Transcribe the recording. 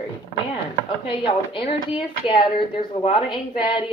Man, okay, y'all's energy is scattered. There's a lot of anxiety.